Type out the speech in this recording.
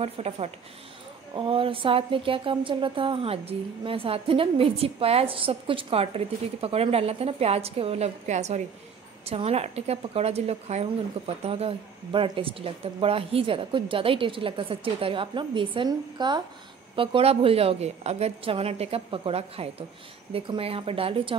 फटाफट। और साथ में क्या काम चल रहा था, हाँ जी मैं साथ में ना मिर्ची प्याज सब कुछ काट रही थी, क्योंकि पकौड़े में डालना था ना प्याज के, मतलब प्याज सॉरी चावल आटे का पकौड़ा जिन लोग खाए होंगे उनको पता होगा, बड़ा टेस्टी लगता है, बड़ा ही ज़्यादा, कुछ ज़्यादा ही टेस्टी लगता है, सच्ची बता रही हूँ। आप लोग बेसन का पकौड़ा भूल जाओगे अगर चावल आटे का पकौड़ा खाए तो। देखो मैं यहाँ पर डाल रही।